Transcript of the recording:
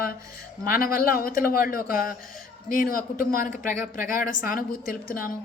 మన వల్ల అవతల వాళ్ళు ఒక నేను ఆ కుటుంబానికి ప్రగాఢ సానుభూతి తెలుపుతున్నాను.